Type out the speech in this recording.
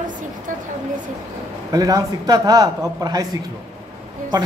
सीखता था, अब नहीं सीखता। पहले डांस सीखता था तो अब पढ़ाई सीख लो।